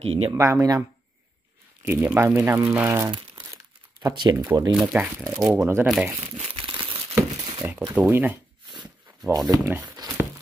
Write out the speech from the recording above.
Kỷ niệm 30 năm. Kỷ niệm 30 năm phát triển của Rinacard. Ô của nó rất là đẹp. Đây, có túi này, vỏ đựng này.